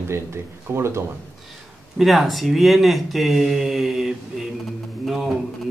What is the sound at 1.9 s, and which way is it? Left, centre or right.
Speech, centre.